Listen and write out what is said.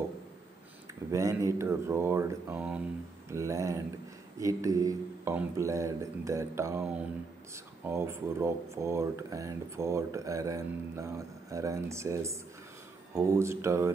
When it roared on land, it pummeled the towns of Rockfort and Fort Aransas, whose